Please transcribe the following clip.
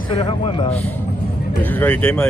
Det her må være. Jeg synes, jeg gamer.